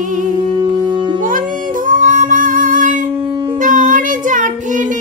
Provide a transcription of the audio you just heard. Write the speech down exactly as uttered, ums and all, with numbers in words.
বন্ধু আমার দরজা ঠেলে।